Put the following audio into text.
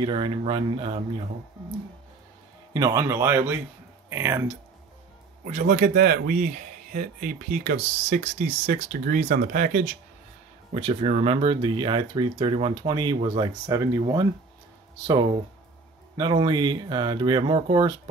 Or run, you know, unreliably. And would you look at that? We hit a peak of 66 degrees on the package, which, if you remember, the i3 3120 was like 71. So not only do we have more cores,